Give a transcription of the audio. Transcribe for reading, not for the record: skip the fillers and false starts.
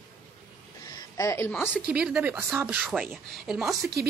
المقص الكبير ده بيبقى صعب شوية. المقص الكبير.